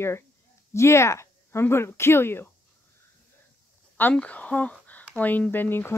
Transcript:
Here. Yeah, I'm gonna kill you. I'm calling Bending.